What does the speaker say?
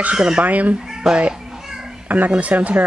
Actually gonna buy them, but I'm not gonna send them to her.